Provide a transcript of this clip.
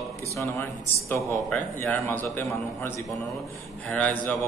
কিছুমান আমাৰ heat stroke হ'ব পাৰে। ইয়াৰ মাজতে মানুহৰ জীৱনৰো হেৰাই যোৱা।